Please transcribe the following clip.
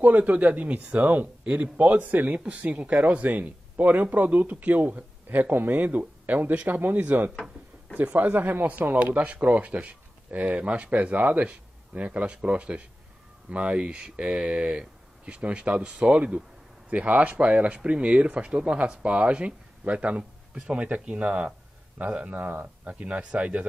Coletor de admissão, ele pode ser limpo sim com querosene. Porém, o produto que eu recomendo é um descarbonizante. Você faz a remoção logo das crostas mais pesadas, né? Aquelas crostas mais que estão em estado sólido. Você raspa elas primeiro, faz toda uma raspagem, vai estar principalmente aqui aqui nas saídas.